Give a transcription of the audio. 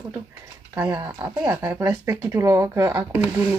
Aku tuh kayak apa ya, kayak flashback gitu loh ke aku dulu.